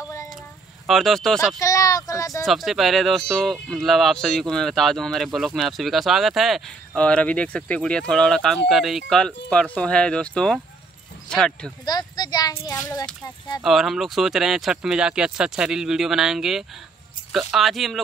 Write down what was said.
और दोस्तों सबसे पहले दोस्तों मतलब आप सभी को मैं बता दूं, हमारे ब्लॉग में आप सभी का स्वागत है। और अभी देख सकते हैं गुड़िया थोड़ा थोड़ा काम कर रही। कल परसों है दोस्तों छठ, दोस्तों जाएंगे हम लोग अच्छा अच्छा। और हम लोग सोच रहे हैं छठ में जाके अच्छा अच्छा रील वीडियो बनाएंगे। आज ही हम लोग।